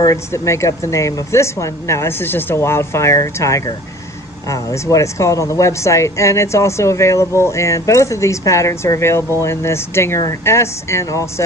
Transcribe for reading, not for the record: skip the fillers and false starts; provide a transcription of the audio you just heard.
Words that make up the name of this one. Now, this is just a Wildfire Tiger, is what it's called on the website. And it's also available in, both of these patterns are available in this Dinger S and also